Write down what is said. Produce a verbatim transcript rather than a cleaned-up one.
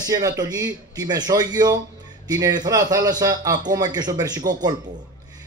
Ανατολή, τη Μεσόγειο, την Ερυθρά Θάλασσα, ακόμα και στον Περσικό κόλπο.